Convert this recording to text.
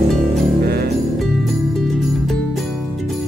Oke.